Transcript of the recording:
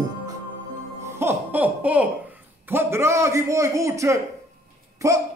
Ho, ho, ho, pa dragi moj Vuče, pa.